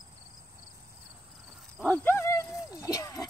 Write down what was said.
All done! Yes!